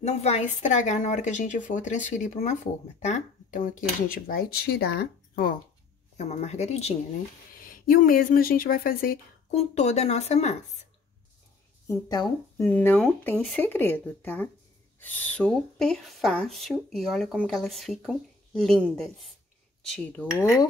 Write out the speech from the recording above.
Não vai estragar na hora que a gente for transferir para uma forma, tá? Então, aqui a gente vai tirar, ó, é uma margaridinha, né? E o mesmo a gente vai fazer com toda a nossa massa. Então, não tem segredo, tá? Super fácil e olha como que elas ficam lindas. Tirou.